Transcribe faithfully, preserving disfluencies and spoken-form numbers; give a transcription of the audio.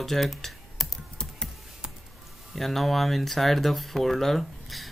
Project. Yeah, now I'm inside the folder.